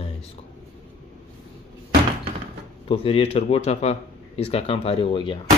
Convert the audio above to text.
है इसको। तो फिर ये टर्बो टफा इसका काम फारिग हो गया।